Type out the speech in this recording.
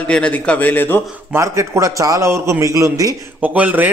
అనేది ఇంకా వేయలేదు. మార్కెట్ కూడా చాలా వరకు మిగిలింది. ఒకవేళ రేట్